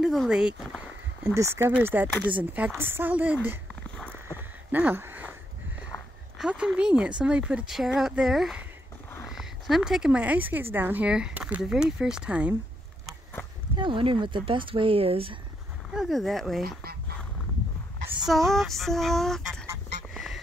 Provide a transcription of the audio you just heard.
To the lake and discovers that it is in fact solid. Now, how convenient. Somebody put a chair out there. So I'm taking my ice skates down here for the very first time. I'm wondering what the best way is. I'll go that way. Soft, soft.